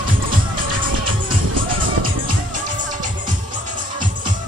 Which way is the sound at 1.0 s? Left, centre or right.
Right.